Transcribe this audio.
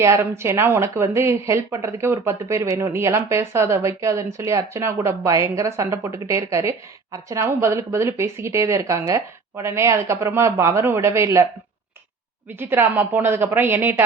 ஆரம்பிச்சேன்னா உனக்கு வந்து ஹெல்ப் பண்ணுறதுக்கே ஒரு 10 பேர் வேணும், நீ எல்லாம் பேசாத வைக்காதன்னு சொல்லி அர்ச்சனா கூட பயங்கர சண்டை போட்டுக்கிட்டே இருக்காரு. அர்ச்சனாவும் பதிலுக்கு பதில் பேசிக்கிட்டே தான் இருக்காங்க. உடனே அதுக்கப்புறமா அவரும் விடவே இல்லை. விசித்ரா அம்மா போனதுக்கப்புறம் என்னை.